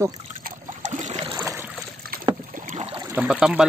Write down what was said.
Tamba-tamba.